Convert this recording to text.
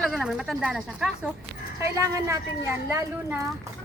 Talaga naman, matanda na siya. Kaso, kailangan natin yan, lalo na.